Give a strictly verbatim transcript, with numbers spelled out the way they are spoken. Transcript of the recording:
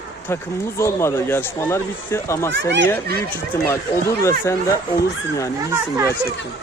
Takımımız olmadı. Yarışmalar bitti ama seneye büyük ihtimal olur ve sen de olursun yani. İyisin gerçekten.